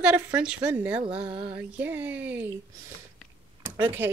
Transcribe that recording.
Got a French vanilla. Yay. Okay,